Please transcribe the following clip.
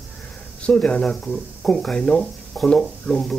そうではなく、今回のこの論文。